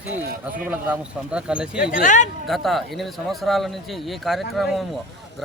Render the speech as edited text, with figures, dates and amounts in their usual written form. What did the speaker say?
రసగుల్ల గ్రామస్తులంతా కలిసి ఇది గత 8 సంవత్సరాల నుంచి ఈ కార్యక్రమము.